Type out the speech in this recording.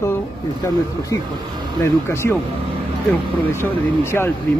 Todo están nuestros hijos, la educación de los profesores de inicial, primaria.